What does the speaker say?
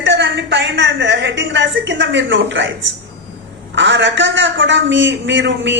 అన్ని పైన హెడ్డింగ్ రాసి కింద మీరు నోట్ రాయొచ్చు. ఆ రకంగా కూడా మీరు మీ